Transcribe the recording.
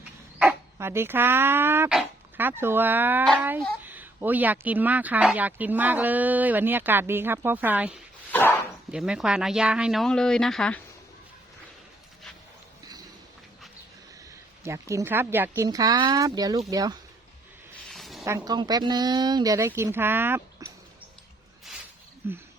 สวัสดีครับ ครับสวย โอ้ยอยากกินมากค่ะ อยากกินมากเลย วันนี้อากาศดีครับพ่อพลาย เดี๋ยวแม่ควานเอายาให้น้องเลยนะคะ อยากกินครับ อยากกินครับ เดี๋ยวลูกเดี๋ยว ตั้งกล้องแป๊บนึง เดี๋ยวได้กินครับ